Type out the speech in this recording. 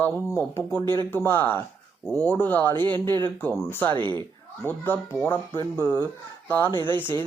ஒப்புக்கொண்டிருக்குமா? ஓடுகாலி என்றிருக்கும். சரி, புத்தர் போன பின்பு தான் இதை செய்து.